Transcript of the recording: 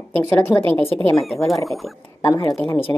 Solo tengo 37 diamantes, vuelvo a repetir. Vamos a lo que es la misión.